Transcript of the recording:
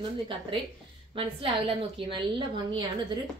നിങ്ങൾക്ക് അത്രയും മനസ്സിലാവില്ല. നോക്കി, നല്ല ഭംഗിയാണ്. ഇതൊരു